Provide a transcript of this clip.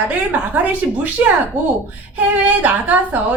마가렛이 무시하고 해외에 나가서